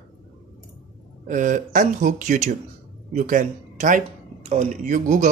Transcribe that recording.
Unhook YouTube. You can type on your Google.